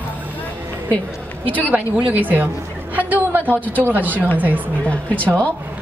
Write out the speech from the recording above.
네, 이쪽에 많이 몰려 계세요. 한두 분만 더 저쪽으로 가주시면 감사하겠습니다. 그렇죠?